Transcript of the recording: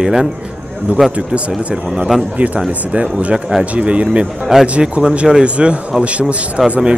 Gelen Nougat yüklü sayılı telefonlardan bir tanesi de olacak LG V20. LG kullanıcı arayüzü alıştığımız tarzda mevcut.